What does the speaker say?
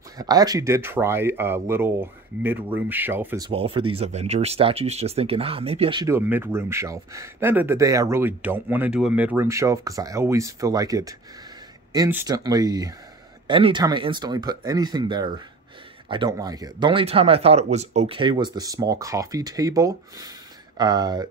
I actually did try a little mid-room shelf as well for these Avengers statues, just thinking, maybe I should do a mid-room shelf. At the end of the day, I really don't want to do a mid-room shelf because I always feel like it instantly, anytime I instantly put anything there, I don't like it. The only time I thought it was okay was the small coffee table.